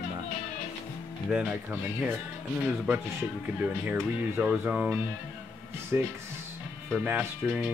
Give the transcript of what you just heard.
Then I come in here, and then there's a bunch of shit you can do in here. We use Ozone 6 for mastering.